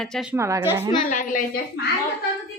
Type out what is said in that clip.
चष्मा लागला आहे. चष्मा लागलाय, चष्मा.